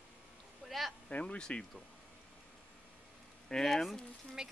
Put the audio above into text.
What up? And Luisito. And Yes, and we're making